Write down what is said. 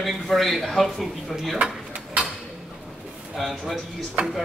Having very helpful people here, and Ready is preparing.